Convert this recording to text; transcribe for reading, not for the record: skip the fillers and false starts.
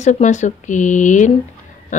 Masukin.